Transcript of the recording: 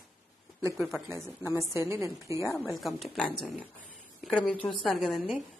Liquid fertiliser. నమస్తే అండి, నేను ప్రియా, welcome to ప్లాంట్జోనియా. ఇక్కడ మీరు చూస్తున్నారు కదండి,